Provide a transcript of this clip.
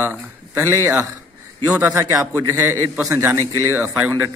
पहले ये होता था कि आपको जो है 8% जाने के लिए 500।